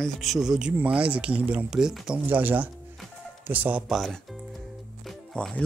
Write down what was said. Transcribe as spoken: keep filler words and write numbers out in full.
Choveu demais aqui em Ribeirão Preto, então já já o pessoal para. Ó,